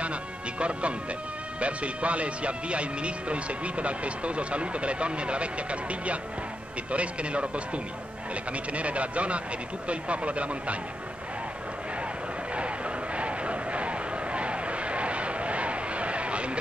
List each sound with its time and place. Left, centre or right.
0.0 s music: right
1.6 s speech: right
12.5 s a sound: right